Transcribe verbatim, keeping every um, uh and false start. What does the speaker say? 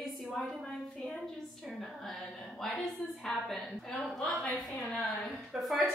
See, why did my fan just turn on? Why does this happen? I don't want my fan on. Before